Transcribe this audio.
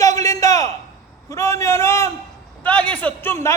각을 낸다. 그러면은 딱에서 좀.